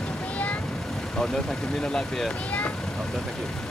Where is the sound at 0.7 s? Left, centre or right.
Centre.